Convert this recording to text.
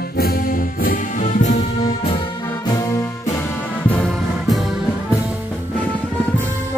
(no speech)